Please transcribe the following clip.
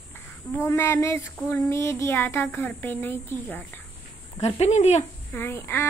वो मैम ने स्कूल में ही दिया था, घर पे नहीं दिया था। घर पे नहीं दिया? हाँ।